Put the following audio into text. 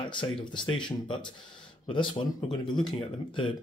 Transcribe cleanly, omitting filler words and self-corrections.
Side of the station, but with this one we're going to be looking at the